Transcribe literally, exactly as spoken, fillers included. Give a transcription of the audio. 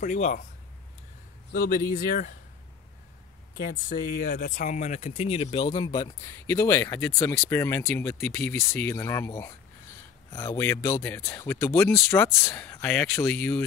Pretty well. A little bit easier. Can't say uh, that's how I'm gonna continue to build them, but either way, I did some experimenting with the P V C and the normal uh, way of building it. With the wooden struts, I actually used